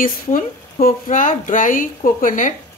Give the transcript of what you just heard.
Teaspoon खोपरा dry coconut.